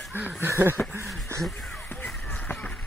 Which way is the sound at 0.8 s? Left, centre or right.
Left.